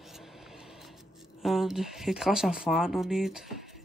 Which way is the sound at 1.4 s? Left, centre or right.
Centre.